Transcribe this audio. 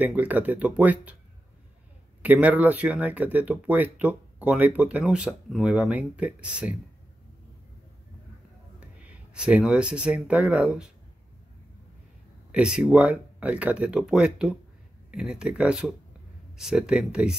Tengo el cateto opuesto. ¿Qué me relaciona el cateto opuesto con la hipotenusa? Nuevamente seno. Seno de 60 grados es igual al cateto opuesto, en este caso 75.